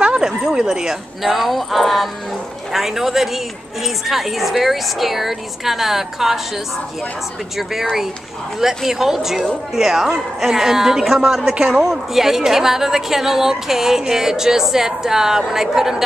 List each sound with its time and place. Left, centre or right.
0.0 s a sound: centre
0.5 s a woman's voice: centre
8.5 s a woman's voice: centre